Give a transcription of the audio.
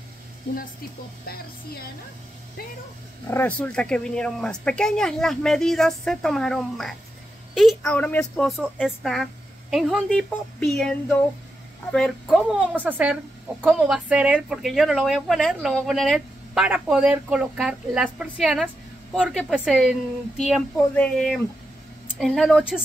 Unas tipo persiana, pero resulta que vinieron más pequeñas, las medidas se tomaron mal. Y ahora mi esposo está en Home Depot viendo a ver cómo vamos a hacer o cómo va a ser él, porque yo no lo voy a poner, lo voy a poner él para poder colocar las persianas, porque pues en tiempo de en la noche.